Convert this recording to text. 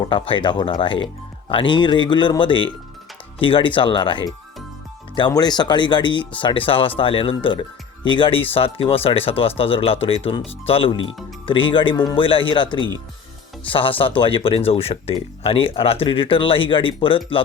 मोठा फायदा होणार आहे आणि ही रेग्युलरमध्ये ही गाडी चालणार आहे. त्यामुळे सकाळी गाडी 6:30 वाजता आल्यानंतर ही गाडी 7 किंवा 7:30 वाजता जर लातूर येथून चालवली तर ही गाडी मुंबईलाही रात्री 6-7 वाजेपर्यंत जाऊ शकते आणि रात्री रिटर्नला ही गाडी परत लातूर.